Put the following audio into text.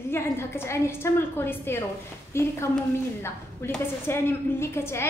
اللي عندها كتعاني حتى من الكوليسترول ديري كاموميلا، واللي كتعاني.